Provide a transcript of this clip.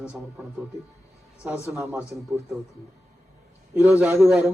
సమర్పణతోటి సహస్రనామార్చన పూర్తవుతుంది. ఈరోజు ఆదివారం.